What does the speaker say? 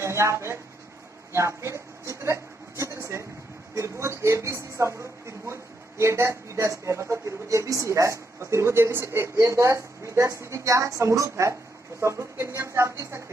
यहाँ पे यहाँ फिर चित्र से त्रिभुज ABC समरूप त्रिभुज A dash B dash के, मतलब त्रिभुज ABC है और त्रिभुज ABC A dash B dash C के क्या है, समरूप है। तो समरूप के नियम से आप लिख सकते।